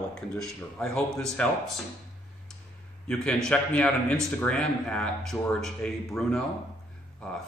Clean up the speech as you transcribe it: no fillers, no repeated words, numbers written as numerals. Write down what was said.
Conditioner. I hope this helps. You can check me out on Instagram @georgeabruno,